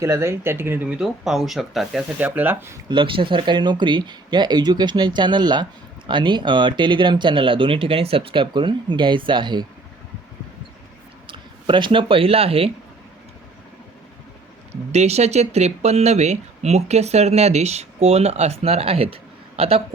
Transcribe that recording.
केला जाईल, त्या ठिकाणी तुम्ही तो पाहू शकता. त्यासाठी आपल्याला लक्ष सरकारी नोकरी या एज्युकेशनल चॅनलला आणि टेलिग्राम चॅनलला दोन्ही ठिकाणी सबस्क्राईब करून घ्यायचं आहे. प्रश्न पहिला आहे, देशाचे 53वे मुख्य सरन्यायाधीश कोण असणार आहेत? आता.